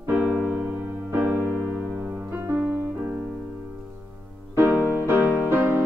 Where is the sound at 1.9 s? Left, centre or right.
Right.